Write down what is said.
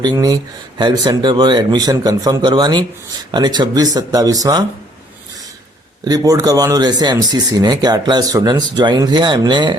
રિપોર્ટિંગની help centre પર admission confirm કરવાની અને 26-27માં રિપોર્ટ કરવાનું રહેશે એમસીસીને કે આટલા સ્ટુડન્ટ્સ જોઈન થયા, એમને.